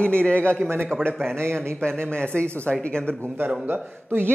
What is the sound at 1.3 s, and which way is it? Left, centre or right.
Speech, right.